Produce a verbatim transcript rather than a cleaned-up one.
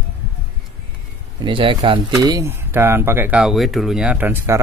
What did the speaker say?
Ini saya ganti dan pakai K W dulunya, dan sekarang.